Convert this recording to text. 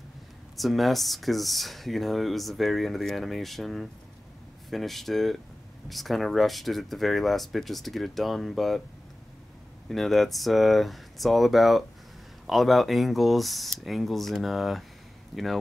It's a mess because, you know, it was the very end of the animation. Finished it. Just kind of rushed it at the very last bit just to get it done, but, you know, that's, it's all about angles and, you know,